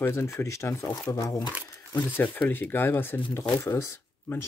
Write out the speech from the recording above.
Sind für die Stanzaufbewahrung. Und ist ja völlig egal, was hinten drauf ist. Man